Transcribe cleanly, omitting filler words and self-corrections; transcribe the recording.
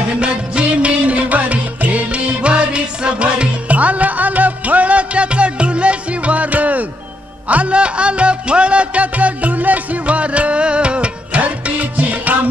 मेहनत जिमिनीवरी केली वरीस भरी. आलं आलं फळ त्याचं डुले शिवार, आलं आलं फळ त्याचं डुले शिवार. धरतीची.